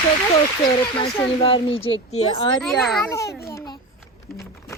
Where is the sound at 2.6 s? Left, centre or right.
Centre.